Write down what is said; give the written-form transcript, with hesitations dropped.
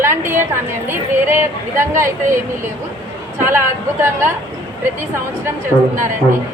అలాంటివే కానివ్వండి, వేరే విధంగా అయితే ఏమీ లేవు. చాలా అద్భుతంగా ప్రతి సంవత్సరం చేస్తున్నారండి.